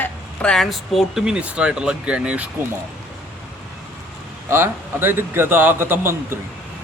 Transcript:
Transport minister ആയിട്ടുള്ള ഗണേഷ് കുമാർ, അതായത് ഗതാഗത മന്ത്രി.